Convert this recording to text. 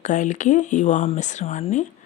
కాయలకి ఈ వాము మిశ్రమాన్ని.